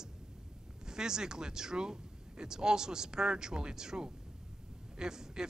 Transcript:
Physically true, it's also spiritually true. If